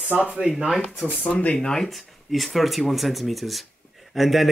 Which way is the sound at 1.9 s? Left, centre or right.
Centre.